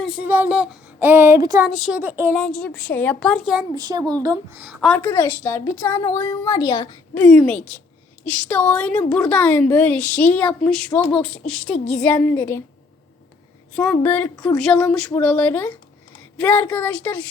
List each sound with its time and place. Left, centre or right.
0.0 s speech: centre
1.6 s a woman's voice: centre
2.4 s a woman's voice: centre
3.8 s a woman's voice: centre
13.7 s a woman's voice: centre